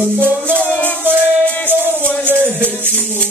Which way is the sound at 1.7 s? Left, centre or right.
Right.